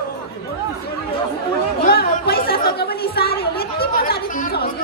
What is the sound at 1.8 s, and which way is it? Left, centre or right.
Chatter, left.